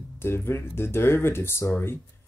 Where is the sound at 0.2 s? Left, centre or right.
Left.